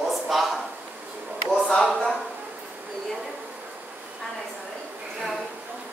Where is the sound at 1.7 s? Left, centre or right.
Centre.